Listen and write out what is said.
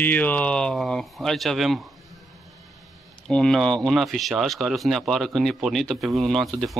Și aici avem un afișaj care o să ne apară când e pornită pe nuanță de